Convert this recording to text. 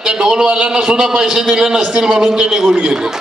त्या ढोलवाल्यांना सुद्धा पैसे दिले नसतील म्हणून ते निघून गेले.